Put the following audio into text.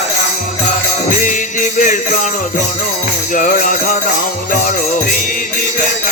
শ্রীজীবের প্রাণ ধন জয় রাধা দামোদর।